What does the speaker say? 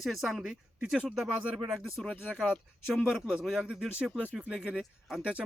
चांगली, तिचे सुद्धा बाजारपेठ अगदी सुरुवातीच्या काळात 100 प्लस म्हणजे अगदी 150 प्लस विकले गेले आणि त्याच्या.